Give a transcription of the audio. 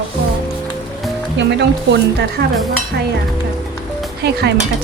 ก็ ยังไม่ต้องคนแต่ถ้าแบบว่าใครอยากแบบ ให้ไข่มันกระ